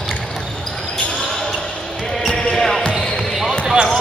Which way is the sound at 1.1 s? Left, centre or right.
Centre.